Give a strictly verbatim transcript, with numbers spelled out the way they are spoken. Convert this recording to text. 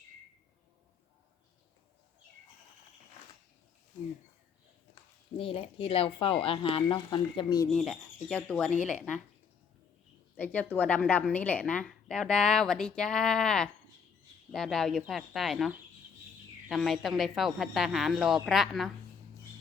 อืม นี่แหละที่เราเฝ้าอาหารเนาะมันจะมีนี่แหละไอ้เจ้าตัวนี้แหละนะ ไอ้เจ้าตัวดำๆนี่แหละนะดาวดาวสวัสดีจ้า ดาวดาวอยู่ภาคใต้เนาะ ทำไมต้องได้เฝ้าภัตตาหารรอพระเนาะ